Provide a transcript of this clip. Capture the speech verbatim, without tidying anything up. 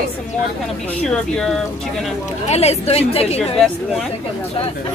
Some more to kind of be sure of your what you're gonna Ella is doing taking choose as your best one.